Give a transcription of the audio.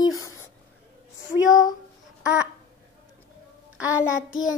Y fue a la tienda.